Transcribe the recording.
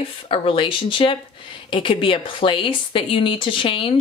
A relationship. It could be a place that you need to change.